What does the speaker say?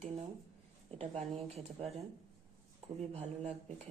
দিনেও এটা বানিয়ে খেতে পারেন, খুবই ভালো লাগবে।